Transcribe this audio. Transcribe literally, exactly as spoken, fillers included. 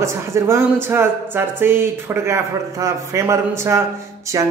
हजुर, उहाँ हुनुहुन्छ चर्चित फोटोग्राफर तथा फ्रेमर हुनुहुन्छ। च्याङ।